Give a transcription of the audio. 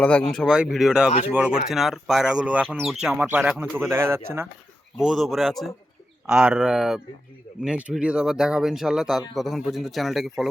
ভালো থাকবেন সবাই। ভিডিওটা বেশি বড় করছি না। আর পায়রাগুলো এখন উঠছে, আমার পায়রা এখনো চোখে দেখা যাচ্ছে না, বহুত ওপরে আছে। আর নেক্সট ভিডিওতে আবার দেখাবে ইনশাল্লাহ। তার ততক্ষণ পর্যন্ত চ্যানেলটাকে ফলো।